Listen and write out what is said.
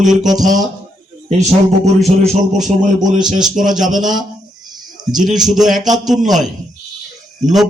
কথা এই স্বল্প পরিসরে স্বল্প সময়ে বলে শেষ করা যাবে না। যিনি শুধু ৭১ নয়,